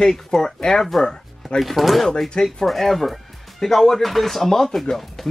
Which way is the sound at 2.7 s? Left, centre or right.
Centre.